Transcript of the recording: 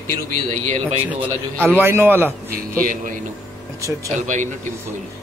80 rupees है ये albino वाला जो है। अल्बाइनो वाला जी, ये अल्बाइनो। अच्छा। अल्बाइनो टिमफोइल।